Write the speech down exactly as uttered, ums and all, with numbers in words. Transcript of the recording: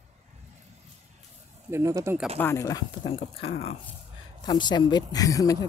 เดี๋ยวน้อยก็ต้องกลับบ้านอีกแล้วไปทำกับข้าว ทำแซนด์วิช ไม่ใช่